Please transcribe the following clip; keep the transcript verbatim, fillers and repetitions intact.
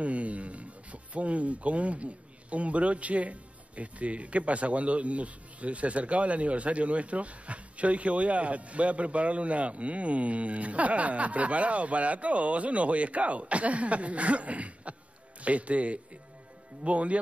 Fue un, como un, un broche. Este, ¿qué pasa? Cuando nos, se, se acercaba el aniversario nuestro, yo dije, voy a, voy a prepararle una... Mmm, ah, preparado para todos, unos Boy Scouts. Este, bueno, un día